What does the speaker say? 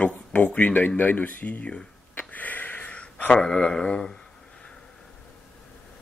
Brooklyn Nine-Nine aussi. Ah là là là là.